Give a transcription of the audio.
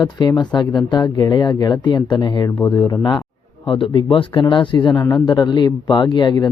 Famous ಆಗಿದಂಥ ಗೆಳೆಯ ಗೆಳತಿ ಅಂತಲೇ ಹೇಳ್ಬೋದು ಇವರನ್ನ. ಹೌದು, big boss Kannada season 11ರಲ್ಲಿ ಭಾಗಿಯಾಗಿದಂಥ.